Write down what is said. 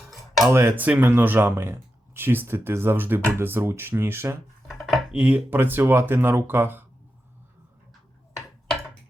Але цими ножами чистити завжди буде зручніше і працювати на руках.